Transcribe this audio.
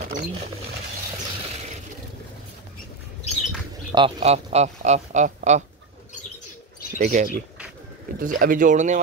आ आ आ आ आ आ। देखिए अभी तो अभी जोड़ने।